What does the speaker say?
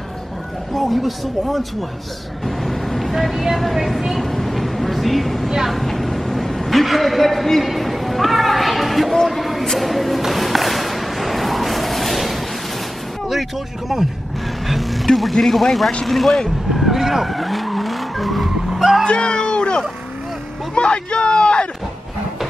Bro, he was so on to us. Sir, do you have a receipt? Receipt? Yeah. You can't catch me. All right. You going? I literally told you, come on. Dude, we're getting away. We're actually getting away. We're going to get out. Dude! Oh my God!